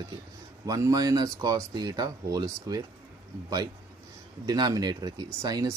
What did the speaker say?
One minus cos theta whole square by డినామినేటర్కి sign.